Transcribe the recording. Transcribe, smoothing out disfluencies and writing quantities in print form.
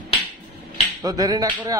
তো দেরি না করে।